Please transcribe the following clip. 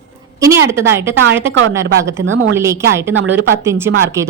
ഇനി അടുത്തതായിട്ട് താഴത്തെ കോർണർ ഭാഗത്ത് നിന്ന് മുകളിലേക്കായിട്ട് നമ്മളൊരു 10 ഇഞ്ച് മാർക്ക് ചെയ്ത്.